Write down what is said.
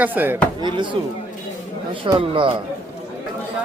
গাছের এই লিচু, মাশাআল্লাহ।